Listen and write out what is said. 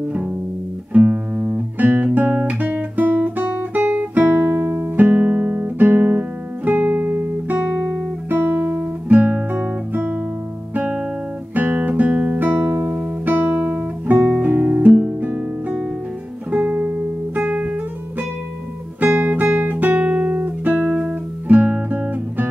(no speech)